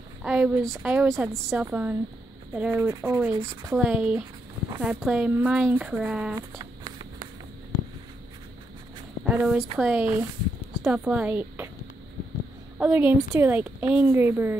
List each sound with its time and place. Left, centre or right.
0.2 s a woman's voice: centre
6.6 s a sound: centre
9.2 s a woman's voice: centre
12.7 s a woman's voice: centre